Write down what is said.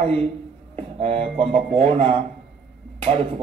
Kwamba kuona bado tuko.